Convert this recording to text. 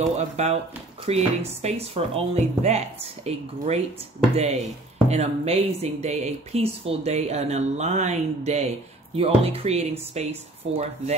Go about creating space for only that. A great day, an amazing day, a peaceful day, an aligned day. You're only creating space for that.